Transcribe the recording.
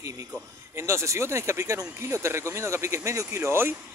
Químico. Entonces, si vos tenés que aplicar un kilo, te recomiendo que apliques medio kilo hoy.